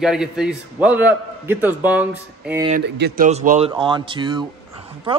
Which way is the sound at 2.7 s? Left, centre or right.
Right.